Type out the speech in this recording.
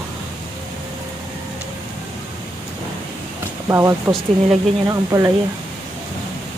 Bawat poste nilagyan niya ng ampalaya.